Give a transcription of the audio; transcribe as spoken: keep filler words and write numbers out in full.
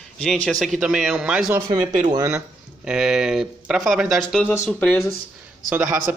Gente, essa aqui também é mais uma fêmea peruana. É, pra falar a verdade, todas as surpresas são da raça.